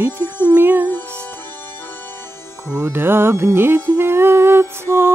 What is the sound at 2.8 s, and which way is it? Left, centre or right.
Music, right.